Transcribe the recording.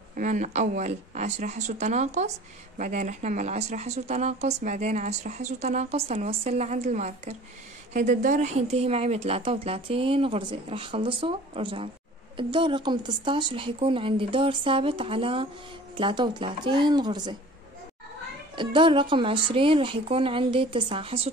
عملنا أول 10 حشو تناقص، بعدين رح نعمل 10 حشو تناقص، بعدين 10 حشو تناقص لنوصل لعند ال marker. هيدا الدور رح ينتهي معي ب33 غرزة، رح خلصه وارجع. الدور رقم 19 رح يكون عندي دور ثابت على 33 غرزة. الدور رقم 20 رح يكون عندي 9 حشو.